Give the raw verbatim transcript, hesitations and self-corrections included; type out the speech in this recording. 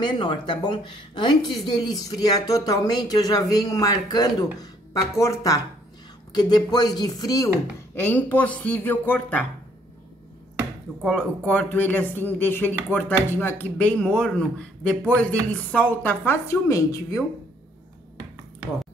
Menor, tá bom? Antes dele esfriar totalmente, eu já venho marcando pra cortar. Porque depois de frio, é impossível cortar. Eu colo-, eu corto ele assim, deixo ele cortadinho aqui bem morno. Depois ele solta facilmente, viu? Ó.